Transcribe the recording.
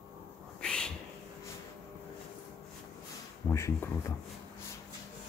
Вообще. Очень круто.